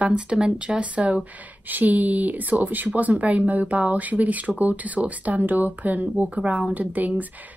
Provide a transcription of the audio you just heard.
Advanced dementia, so she wasn't very mobile. She really struggled to sort of stand up and walk around and things.